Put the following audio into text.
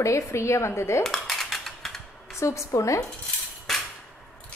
கூடயே ஃப்ரீயாக வந்தது. Soup spoon.